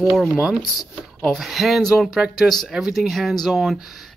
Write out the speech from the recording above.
4 months of hands-on practice, everything hands-on.